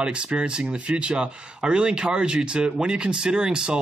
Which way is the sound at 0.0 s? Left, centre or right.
Right.